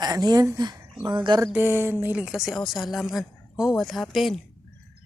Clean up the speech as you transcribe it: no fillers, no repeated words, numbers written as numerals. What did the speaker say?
Ano yan? Mga garden. Mahilig kasi ako sa halaman. Oh, what happened?